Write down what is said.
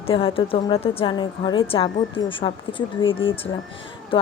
হয়। তো তোমরা তো জানোই ঘরে যাবতীয় সব কিছু ধুয়ে দিয়েছিলাম। তো।